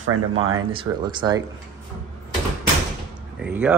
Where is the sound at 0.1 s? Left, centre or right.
Right.